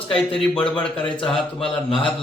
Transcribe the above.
काहीतरी बडबड करायचा हा तुम्हाला नाद.